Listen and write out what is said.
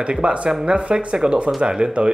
Thì các bạn xem Netflix sẽ có độ phân giải lên tới.